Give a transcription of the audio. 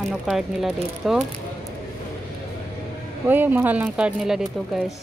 Ano card nila dito? Uy, ang mahal ng card nila dito, guys.